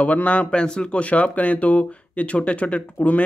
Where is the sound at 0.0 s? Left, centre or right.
Left.